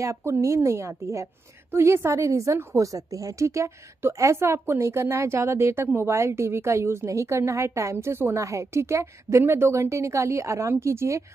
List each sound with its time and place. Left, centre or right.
0.0 s a woman's voice: right